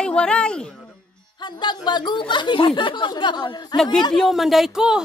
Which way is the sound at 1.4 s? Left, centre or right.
Left.